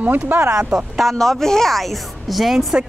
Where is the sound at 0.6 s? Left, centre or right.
Centre.